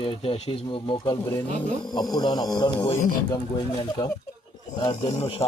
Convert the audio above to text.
She is mokal braining up down, up down, going and come, going and come. Then.